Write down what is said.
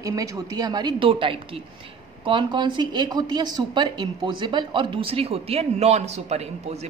Image होती है हमारी दो टाइप की, कौन कौन सी? एक होती है सुपर इम्पोजिबल और दूसरी होती है non super imposable.